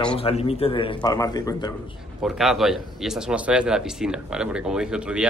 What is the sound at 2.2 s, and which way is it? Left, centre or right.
Speech, centre.